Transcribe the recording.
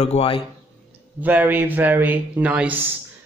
Uruguay. Very, very nice.